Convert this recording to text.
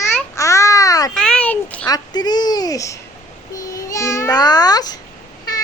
8, 38, 3 10।